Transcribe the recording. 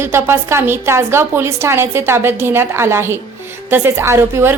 तपासकामी Tasgaon police ठाण्याचे ताब्यात घेण्यात आला आहे. तसेच आरोपीवर